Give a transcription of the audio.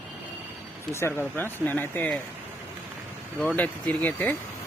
చూశారు కదా ఫ్రెండ్స్, నేనైతే రోడ్ అయితే తిరిగి అయితే.